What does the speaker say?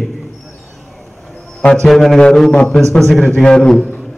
మా చైర్మన్ గారు, మా ప్రిన్సిపల్ సెక్రటరీ గారు.